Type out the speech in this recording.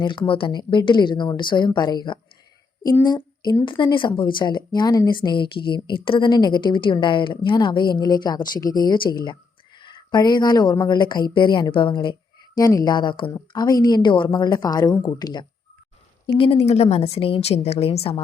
എഴുന്നേൽക്കുമ്പോൾ തന്നെ ബെഡിലിരുന്നു കൊണ്ട് സ്വയം പറയുക, ഇന്ന് എന്ത് തന്നെ സംഭവിച്ചാലും ഞാൻ എന്നെ സ്നേഹിക്കുകയും എത്ര തന്നെ നെഗറ്റിവിറ്റി ഉണ്ടായാലും ഞാൻ അവയെ എന്നിലേക്ക് ആകർഷിക്കുകയോ ചെയ്യില്ല. പഴയകാല ഓർമ്മകളുടെ കൈപ്പേറിയ അനുഭവങ്ങളെ ഞാൻ ഇല്ലാതാക്കുന്നു. അവ ഇനി എന്റെ ഓർമ്മകളുടെ ഭാരവും കൂട്ടില്ല. ഇങ്ങനെ നിങ്ങളുടെ മനസ്സിനെയും ചിന്തകളെയും.